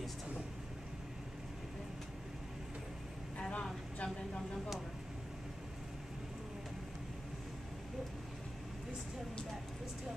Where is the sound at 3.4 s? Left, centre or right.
Left.